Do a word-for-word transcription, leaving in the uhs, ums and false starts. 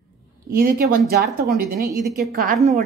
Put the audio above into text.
ಇದಕ್ಕೆ ಒಂದು ಜಾರ್ ತೊಗೊಂಡಿದ್ದೀನಿ. ಇದಕ್ಕೆ ಕಾರ್ನ್.